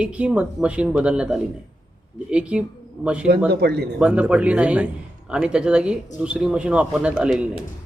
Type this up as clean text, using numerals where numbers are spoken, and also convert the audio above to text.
एकही मशीन बदलण्यात आली नाही, म्हणजे एकही मशीन बंद पडली नाही. बंद पडली नाही आणि त्याच्या जागी दुसरी मशीन वापरण्यात आलेली नाही.